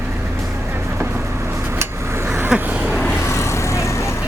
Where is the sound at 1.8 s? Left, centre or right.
Right.